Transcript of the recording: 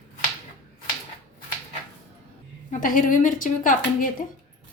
आता हिरवी मिरची मी कापून घेते.